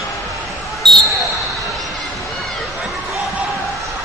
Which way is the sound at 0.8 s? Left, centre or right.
Centre.